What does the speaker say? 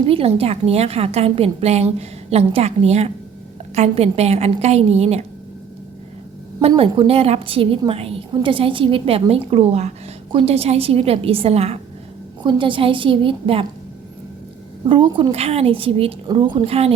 วิตหลังจากนี้ค่ะ การเปลี่ยนแปลงหลังจากนี้ การเปลี่ยนแปลงอันใกล้นี้เนี่ย มันเหมือนคุณได้รับชีวิตใหม่ คุณจะใช้ชีวิตแบบไม่กลัว คุณจะใช้ชีวิตแบบอิสระ คุณจะใช้ชีวิตแบบ รู้คุณค่าในชีวิต รู้คุณค่าใน